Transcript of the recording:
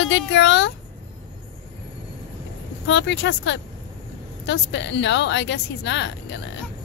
A good girl. Pull up your chest clip. Don't spit. No, I guess he's not gonna.